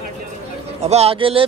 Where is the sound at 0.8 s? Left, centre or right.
Centre.